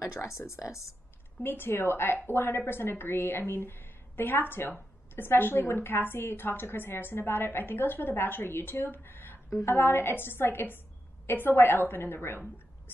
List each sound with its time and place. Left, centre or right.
0.0 s speech: left
1.4 s a woman's voice: left